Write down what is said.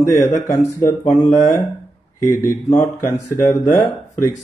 வந்து எதை கன்சிடர் பண்ணல? He did not consider the friction.